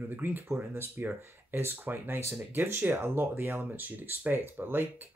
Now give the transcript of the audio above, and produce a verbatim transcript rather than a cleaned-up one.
The green component in this beer is quite nice, and it gives you a lot of the elements you'd expect, but like